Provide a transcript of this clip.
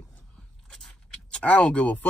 I don't give a fuck.